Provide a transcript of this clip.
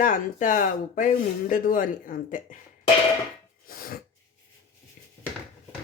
అంత ఉపయోగం ఉండదు అని అంతే.